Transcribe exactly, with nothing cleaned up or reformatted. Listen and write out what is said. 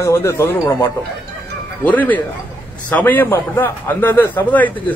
வந்து தொந்தரவு பண்ண மாட்டோம். ஒருமை சமயம் அப்படின்னா அந்தந்த சமுதாயத்துக்கு.